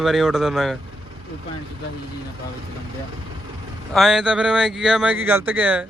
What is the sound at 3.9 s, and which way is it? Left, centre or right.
Speech, centre.